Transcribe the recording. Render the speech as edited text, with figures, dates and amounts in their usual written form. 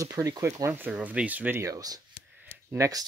A pretty quick run through of these videos. Next